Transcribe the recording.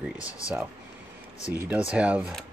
So, see, he does have